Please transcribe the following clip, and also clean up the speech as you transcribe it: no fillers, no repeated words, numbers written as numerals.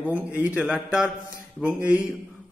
এবং এই ট্রেলারটার এবং এই